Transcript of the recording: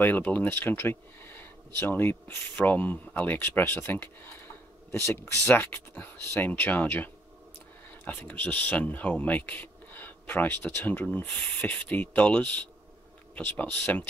Available in this country. It's only from AliExpress, I think. This exact same charger, I think it was a Sunhome make, priced at $150 plus about